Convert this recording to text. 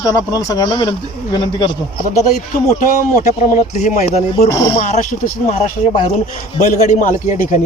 त्यांना आपल्याला सगळ्यांना विनंती विनंती करतो. आता दादा, इतकं मोठ्या प्रमाणातलं हे मैदान आहे, भरपूर महाराष्ट्र तसेच महाराष्ट्राच्या बाहेरून बैलगाडी मालक या ठिकाणी.